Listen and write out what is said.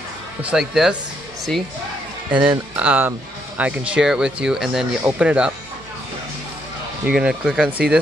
Looks like this, see? And then I can share it with you, and then you open it up. You're gonna click on, see this?